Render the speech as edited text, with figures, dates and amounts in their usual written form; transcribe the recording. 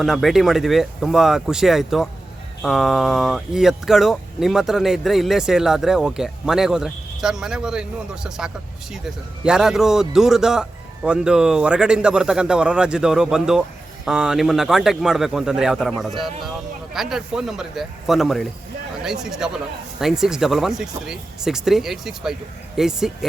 ಭೇಟಿ ಮಾಡಿದ್ದೀವಿ, ತುಂಬ ಖುಷಿ ಆಯಿತು. ಈ ಎತ್ತುಗಳು ನಿಮ್ಮ ಹತ್ರನೇ ಇದ್ದರೆ ಇಲ್ಲೇ ಸೇಲ್ ಆದರೆ ಓಕೆ, ಮನೆಗೆ ಹೋದರೆ? ಸರ್, ಮನೆಗೆ ಹೋದ್ರೆ ಇನ್ನೂ ಒಂದು ವರ್ಷ ಸಾಕಕ್ಕೆ ಖುಷಿ ಇದೆ ಸರ್. ಯಾರಾದರೂ ದೂರದ ಒಂದು ಹೊರಗಡೆಯಿಂದ ಬರ್ತಕ್ಕಂಥ ಹೊರ ರಾಜ್ಯದವರು ಬಂದು ನಿಮ್ಮನ್ನು ಕಾಂಟ್ಯಾಕ್ಟ್ ಮಾಡಬೇಕು ಅಂತಂದರೆ ಯಾವ ಥರ ಮಾಡೋದು? ಸರ್, ನಾನು contact phone number ಇದೆ. ಫೋನ್ ನಂಬರ್ ಹೇಳಿ. 9611 9611 63 63 8652. 8 6.